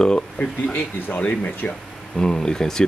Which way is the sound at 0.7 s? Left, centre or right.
Left.